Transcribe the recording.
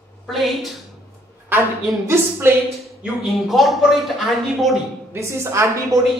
Plate, and in this plate you incorporate antibody. This is antibody.